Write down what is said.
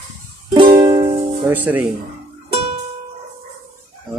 First ring.